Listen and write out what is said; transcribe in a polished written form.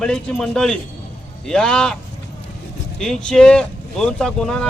कांबळेची मंडळी या 302चा गुन्हा.